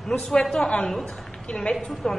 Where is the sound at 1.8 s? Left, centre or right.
Centre.